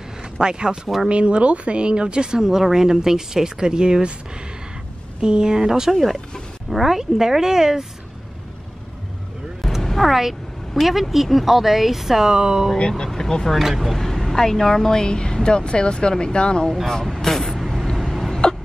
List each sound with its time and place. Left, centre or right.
0.2 s speech: right
2.4 s speech: centre
5.2 s speech: right
5.9 s speech: centre
9.6 s vehicle: centre
10.7 s speech: centre
12.7 s speech: left
16.6 s vehicle: centre
17.9 s a sound: centre